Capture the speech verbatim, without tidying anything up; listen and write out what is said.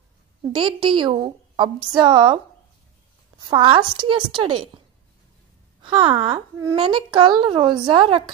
Did you observe fast yesterday? हाँ, मैंने कल रोज़ा रखा।